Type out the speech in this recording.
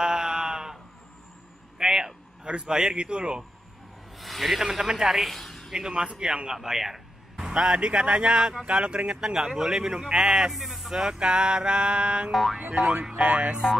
Kayak harus bayar gitu loh. Jadi teman-teman cari pintu masuk yang nggak bayar. Tadi katanya kalau keringetan nggak boleh minum es. Sekarang minum es.